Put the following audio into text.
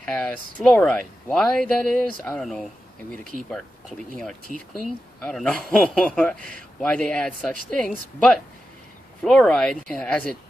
has fluoride. Why that is, I don't know. Maybe to keep our teeth clean? I don't know why they add such things, but fluoride, as it